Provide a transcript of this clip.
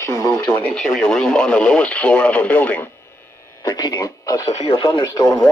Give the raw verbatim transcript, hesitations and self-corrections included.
Move to an interior room on the lowest floor of a building. Repeating, a severe thunderstorm.